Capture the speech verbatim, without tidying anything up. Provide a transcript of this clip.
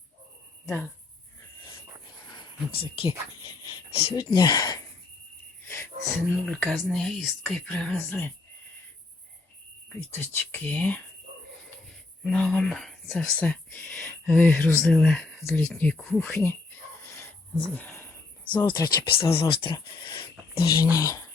Да. Ось такі сьогодні синулька з невісткою привезли квіточки. Нам це все вигрузили з літньої кухні. З- Завтра чи післязавтра должні.